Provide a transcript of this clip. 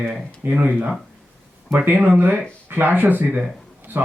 ಏನೂ ಇಲ್ಲ. ಬಟ್ ಏನು ಅಂದರೆ ಕ್ಲಾಶಸ್ ಇದೆ. ಸೊ.